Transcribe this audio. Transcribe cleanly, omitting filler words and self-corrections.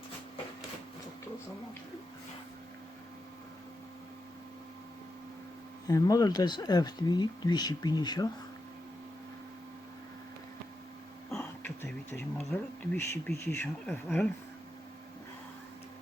Co to za model? Model to jest F250. O, tutaj widać model 250 FL.